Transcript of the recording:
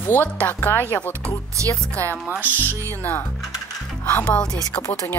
Вот такая вот крутецкая машина. Обалдеть, капот у нее.